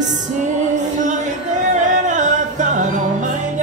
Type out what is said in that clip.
Saw you there and I thought, oh my.